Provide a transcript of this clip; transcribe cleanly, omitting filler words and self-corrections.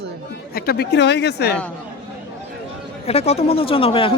একটা বিক্রি হয়ে গেছে। এটা কত মন ওজন হবে এখন?